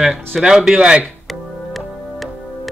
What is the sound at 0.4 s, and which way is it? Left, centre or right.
Speech, centre.